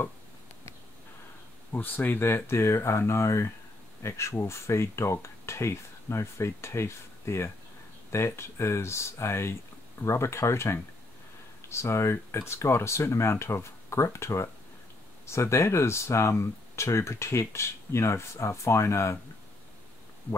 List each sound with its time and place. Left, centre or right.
1.7 s speech: left